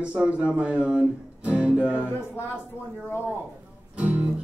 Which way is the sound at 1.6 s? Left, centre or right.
Centre.